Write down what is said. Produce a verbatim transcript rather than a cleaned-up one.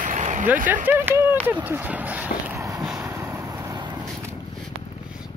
चल चल चल चल चल।